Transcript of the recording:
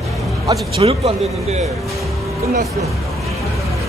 아직 저녁도 안 됐는데 끝났어.